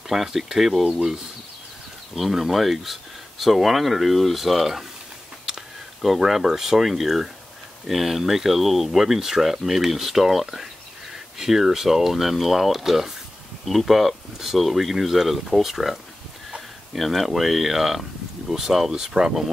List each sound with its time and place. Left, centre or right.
0.1 s speech: centre
2.1 s speech: centre
6.0 s speech: centre
17.0 s speech: centre